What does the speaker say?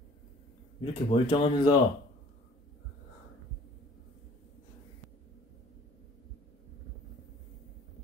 이렇게 멀쩡하면서.